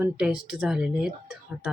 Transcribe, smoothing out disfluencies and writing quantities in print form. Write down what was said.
पण टेस्ट झालेले आहेत आता.